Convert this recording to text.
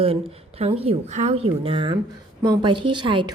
น ทั้งหิวข้าวหิวน้ำ มองไปที่ชาย